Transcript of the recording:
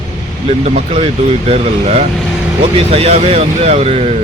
இல்லை, இந்த மக்களவை தொகுதி தேர்தலில் ஓபிஎஸ் ஐயாவே வந்து அவர்